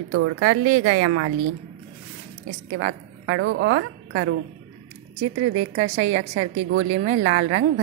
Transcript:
तोड़कर ले गया माली। इसके बाद पढ़ो और करो। चित्र देखकर सही अक्षर के गोले में लाल रंग।